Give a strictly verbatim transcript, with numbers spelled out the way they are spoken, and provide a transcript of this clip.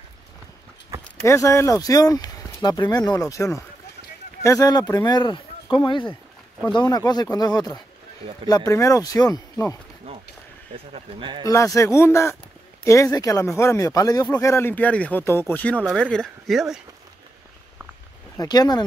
Esa es la opción. La primera, no, la opción no. Esa es la primera, ¿cómo dice? Cuando es una cosa y cuando es otra. La primera, La primera opción, no. No, esa es la primera. La segunda es de que a lo mejor a mi papá le dio flojera limpiar y dejó todo cochino la verga. Mira, mira, ve. Aquí andan en